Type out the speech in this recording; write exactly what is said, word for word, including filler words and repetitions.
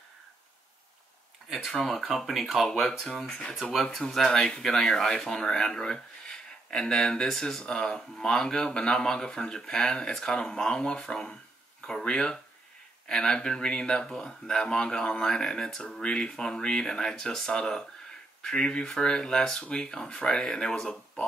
It's from a company called Webtoons. It's a Webtoons app that you can get on your iPhone or Android. And then this is a manga, but not manga from Japan. It's called a manhwa from Korea. And I've been reading that book, that manga online, and it's a really fun read. And I just saw the preview for it last week on Friday, and it was a